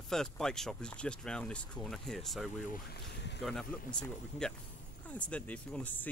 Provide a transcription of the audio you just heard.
The first bike shop is just around this corner here, so we'll go and have a look and see what we can get. And incidentally, if you want to see